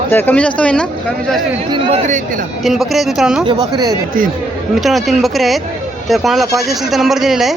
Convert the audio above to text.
तर कमी जास्त होईल ना? कमी जास्त होईल. तीन बकरी आहेत तिला. तीन बकरी आहेत मित्रांनो. हे बकरी आहेत तीन. मित्रांनो, तीन बकरी आहेत. तर कोणाला पाहिजे असेल तर नंबर दिलेला आहे.